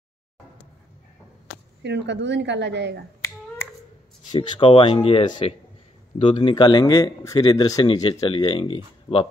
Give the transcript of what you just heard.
फिर उनका दूध निकाला जाएगा। 6 काउ आएंगी ऐसे, दूध निकालेंगे, फिर इधर से नीचे चली जाएंगी वापस।